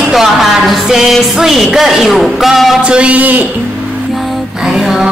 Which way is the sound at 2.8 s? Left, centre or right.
Right.